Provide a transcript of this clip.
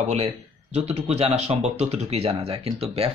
বলে যতটুকু জানা সম্ভব ততটুকুই জানা যায়, কিন্তু।